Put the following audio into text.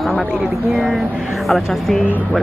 I'm about to eat it again. I'll let y'all see what